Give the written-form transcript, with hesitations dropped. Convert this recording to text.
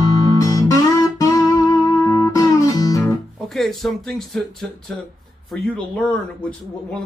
Okay, some things for you to learn, which one of